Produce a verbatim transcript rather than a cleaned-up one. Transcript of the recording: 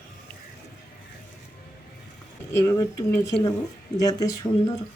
এভাবে একটু মেখে নেব যাতে সুন্দর।